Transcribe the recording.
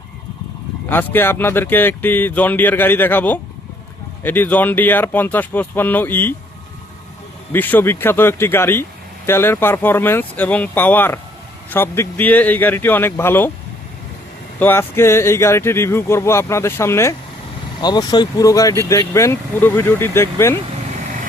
আজকে আপনাদেরকে একটি জন ডিয়ার গাড়ি দেখাবো। এটি জন ডিয়ার 5055 ই, বিশ্ববিখ্যাত একটি গাড়ি। তেলের পারফরমেন্স এবং পাওয়ার সব দিক দিয়ে এই গাড়িটি অনেক ভালো। তো আজকে এই গাড়িটি রিভিউ করব আপনাদের সামনে। অবশ্যই পুরো গাড়িটি দেখবেন, পুরো ভিডিওটি দেখবেন।